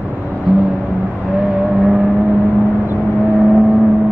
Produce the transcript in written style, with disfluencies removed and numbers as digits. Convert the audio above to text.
(no speech)